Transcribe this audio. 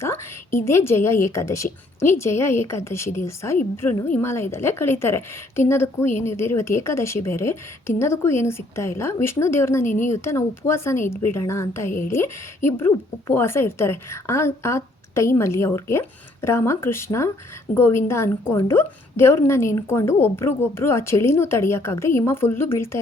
ಇದೇ ಜಯ ಏಕಾದಶಿ. ಈ ಜಯ ಏಕಾದಶಿ ದಿವಸ ಇಬ್ಬರೂ ಹಿಮಾಲಯದಲ್ಲೇ ಕಳೀತಾರೆ. ತಿನ್ನೋದಕ್ಕೂ ಏನು ಇರದಿರ, ಇವತ್ತು ಏಕಾದಶಿ ಬೇರೆ, ತಿನ್ನೋದಕ್ಕೂ ಏನು ಸಿಗ್ತಾ ಇಲ್ಲ. ವಿಷ್ಣು ದೇವ್ರನ್ನ ನೆನೆಯುತ್ತಾ ನಾವು ಉಪವಾಸನೇ ಇದ್ಬಿಡೋಣ ಅಂತ ಹೇಳಿ ಇಬ್ಬರು ಉಪವಾಸ ಇರ್ತಾರೆ. ಆ ಆ ಟೈಮಲ್ಲಿ ಅವ್ರಿಗೆ ರಾಮ ಕೃಷ್ಣ ಗೋವಿಂದ ಅಂದ್ಕೊಂಡು ದೇವ್ರನ್ನ ನೆನ್ಕೊಂಡು ಒಬ್ರಿಗೊಬ್ರು ಆ ಚಳಿನೂ ತಡೆಯೋಕ್ಕಾಗದೆ ಹಿಮ ಫುಲ್ಲು ಬೀಳ್ತಾ.